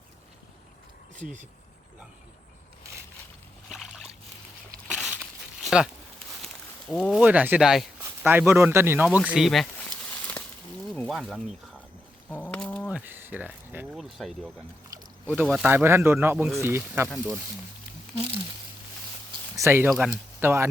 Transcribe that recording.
40 หลัง ล่ะโอ้ยน่าเสียดายตายบ่โดนตอนนี้เนาะเบิ่งสีไหม อู้หมู่บ้านหลังนี้ขาด โอ้ยเสียดาย โอ้ใส่เดียวกัน โอ้แต่ว่าตายบ่ทันโดนเนาะเบิ่งสีครับ ท่านโดน ใส่เดียวกัน แต่ว่าอัน